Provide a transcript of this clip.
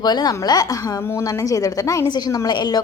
അതുപോലെ നമ്മൾ മൂന്നെണ്ണം ചെയ്തെടുത്തിട്ടുണ്ട്. അതിന് ശേഷം നമ്മൾ യെല്ലോ